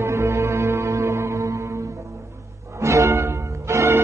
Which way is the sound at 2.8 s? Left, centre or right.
Right.